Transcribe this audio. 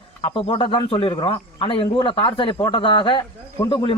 அப்போ போட்டதான்னு சொல்லியிருக்கிறோம். ஆனால் எங்கள் ஊரில் தார் சாலை போட்டதாக குண்டுகுழி.